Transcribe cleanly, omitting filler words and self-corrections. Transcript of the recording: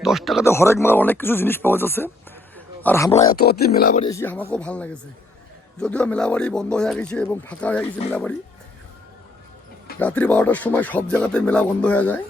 10 টাকাতে হরেক মাল অনেক কিছু জিনিস পাওয়া যাচ্ছে। আর আমরা এত অতি মেলাবাড়ি এসে আমাকেও ভালো লাগেছে, যদিও মেলাবাড়ি বন্ধ হয়ে গেছে এবং ফাঁকা হয়ে গেছে মেলাবাড়ি। রাত্রি 12টার সময় সব জায়গাতে মেলা বন্ধ হয়ে যায়।